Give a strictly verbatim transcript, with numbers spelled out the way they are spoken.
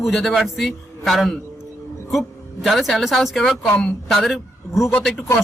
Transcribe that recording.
বুঝাতে পারছি, কারণ খুব যাদের চ্যানেলে সাবস্ক্রাইবার কম তাদের গ্রো করতে একটু কষ্ট।